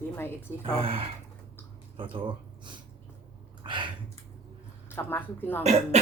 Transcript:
ปีใหม่เอฟซีเขา โถโถ กลับมาคือพี่น้องกัน